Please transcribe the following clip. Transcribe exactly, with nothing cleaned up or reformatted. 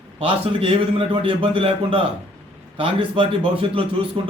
పాస్టర్లకు ఏ విధమైనటువంటి ఇబ్బంది లేకుండా కాంగ్రెస్ పార్టీ భవిష్యత్తులో చూసుకుంటూ.